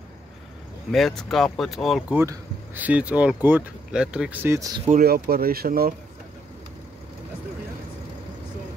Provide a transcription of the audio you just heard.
Mats, carpets all good, seats all good, electric seats fully operational.